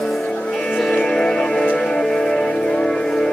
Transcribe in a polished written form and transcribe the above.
(no speech)